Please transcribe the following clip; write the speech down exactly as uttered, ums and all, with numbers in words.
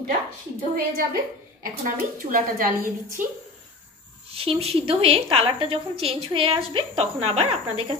সিদ্ধ হয়ে যাবে। এখন আমি চুলাটা জ্বালিয়ে দিচ্ছি। শিম সিদ্ধ হয়ে কালারটা যখন চেঞ্জ হয়ে আসবে তখন আবার আপনাদের কাছে।